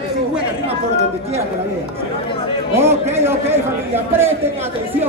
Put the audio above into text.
Sí, buena rima por donde quiera que la vea. Ok, familia, presten atención.